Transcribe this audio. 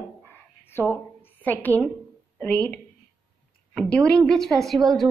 So second, read. During which festival do